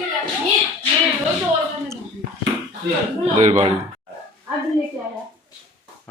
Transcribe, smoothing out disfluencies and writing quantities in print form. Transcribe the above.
ওদের বাড়ি।